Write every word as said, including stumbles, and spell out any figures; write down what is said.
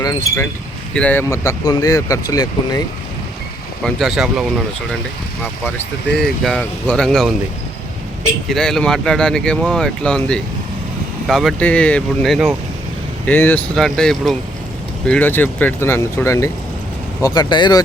చూడండి ఫ్రెండ్, కిరాయి ఏమో తక్కువ ఉంది, ఖర్చులు ఎక్కువ ఉన్నాయి. పంచర్ షాప్లో ఉన్నాను చూడండి. మా పరిస్థితి ఘోరంగా ఉంది. కిరాయిలు మాట్లాడడానికేమో ఎట్లా ఉంది. కాబట్టి ఇప్పుడు నేను ఏం చేస్తున్నా అంటే ఇప్పుడు వీడియో చెప్పి పెడుతున్నాను చూడండి. ఒక టైర్.